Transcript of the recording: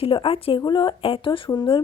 আর যেগুলো এত সুন্দর।